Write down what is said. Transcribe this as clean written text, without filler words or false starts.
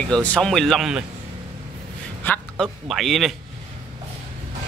G65 này, HS7 này.